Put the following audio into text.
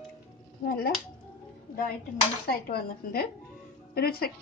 നല്ല ഇതായിട്ട് മിക്സായിട്ട് വന്നിട്ടുണ്ട്. ഒരു